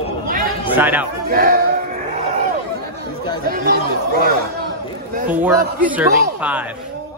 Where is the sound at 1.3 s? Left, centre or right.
Right.